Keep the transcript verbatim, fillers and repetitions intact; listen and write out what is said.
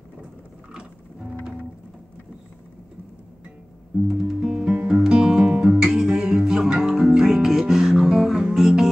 I wanna be there if you wanna break it. I wanna make it.